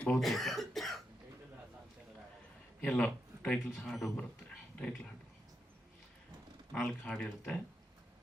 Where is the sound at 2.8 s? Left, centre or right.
Centre.